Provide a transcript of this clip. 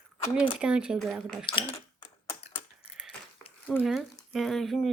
Şimdi iki tane çeviriyor arkadaşlar. Burada yani şimdi.